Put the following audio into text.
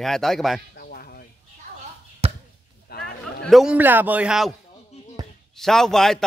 12 tới các bạn. Đúng là 10 hào. Sau vài